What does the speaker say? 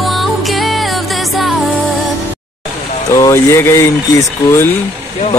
तो ये गई इनकी स्कूल।